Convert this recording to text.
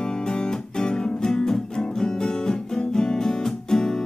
(no speech)